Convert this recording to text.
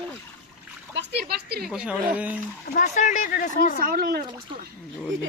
Ko sa ore. Basal de. Sawar lang na basta.